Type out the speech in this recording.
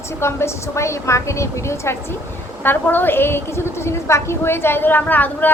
কম বেশি সবাই মাকে নিয়ে ভিডিও ছাড়ছি, তারপরেও এই কিছু কিছু জিনিস বাকি হয়ে যায়। ধরো আমরা আধুরা।